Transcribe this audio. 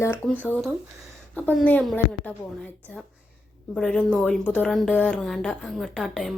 എല്ലാവർക്കും സ്വാഗതം. അപ്പം ഇന്ന് നമ്മളെങ്ങോട്ടാണ് പോകണമെന്ന് വെച്ചാൽ ഇവിടെ ഒരു നോയമ്പ് തുറണ്ട് ഇറങ്ങാണ്ട അങ്ങോട്ടാട്ടെ.